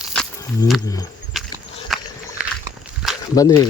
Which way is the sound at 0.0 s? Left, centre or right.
Centre.